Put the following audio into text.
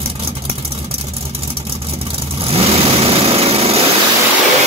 (no speech)